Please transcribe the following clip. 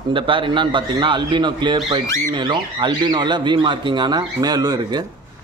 இந்த பேர் என்னன்னு பார்த்தீங்கன்னா அல்பினோ கிளியர் பைட் ஃபீமேலும் அல்பினோவில் வி மார்க்கிங்கான மேலும் இருக்குது.